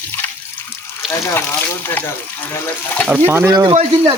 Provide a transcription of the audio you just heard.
আর পানিও।